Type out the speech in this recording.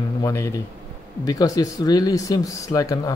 180, because it really seems like an